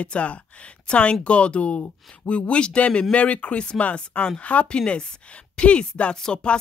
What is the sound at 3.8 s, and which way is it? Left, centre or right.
Speech, left.